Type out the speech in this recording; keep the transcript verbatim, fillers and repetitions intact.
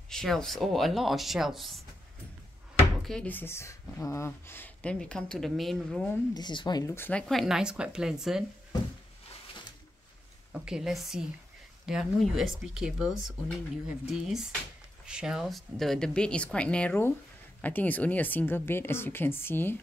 Shelves. Oh, a lot of shelves. Okay, this is, uh, then we come to the main room. This is what it looks like. Quite nice, quite pleasant. Okay, let's see. There are no U S B cables, only you have these shelves. The, the bed is quite narrow. I think it's only a single bed, as you can see.